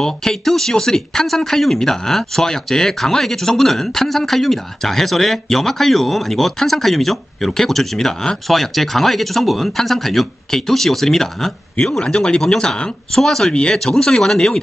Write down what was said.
K2CO3 탄산칼륨입니다. 소화약제의 강화액의 주성분은 탄산칼륨이다. 자, 해설에 염화칼륨 아니고 탄산칼륨이죠. 이렇게 고쳐주십니다. 소화약제 강화액의 주성분 탄산칼륨 K2CO3입니다. 위험물 안전관리 법령상 소화설비의 적응성에 관한 내용이다.